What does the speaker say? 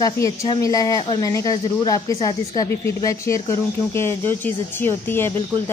काफ़ी अच्छा मिला है और मैंने कहा ज़रूर आपके साथ इसका भी फीडबैक शेयर करूं, क्योंकि जो चीज़ अच्छी होती है बिल्कुल।